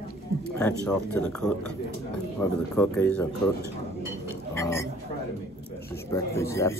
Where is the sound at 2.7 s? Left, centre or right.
Centre.